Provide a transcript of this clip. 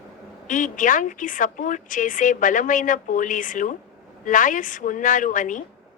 ఈ గ్యాంగ్ కి సపోర్ట్ చేసే బలమైన పోలీస్లు, లాయర్స్ ఉన్నారు అని.